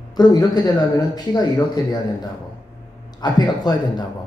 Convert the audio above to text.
그럼 이렇게 되려면은 P가 이렇게 돼야 된다고. 앞에가 커야 된다고.